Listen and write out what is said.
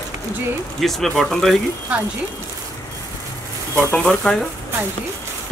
जी। ये इसमें बॉटम रहेगी। हाँ जी। बॉटम वर्क आएगा। हाँ जी।